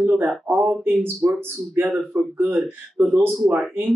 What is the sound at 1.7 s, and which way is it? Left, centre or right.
Speech, right.